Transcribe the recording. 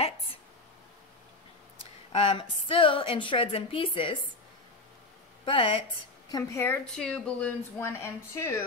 Still in shreds and pieces, but compared to balloons 1 and 2,